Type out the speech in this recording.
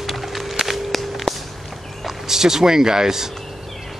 It's just wind, guys.